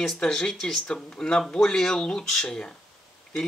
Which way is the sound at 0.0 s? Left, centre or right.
Centre.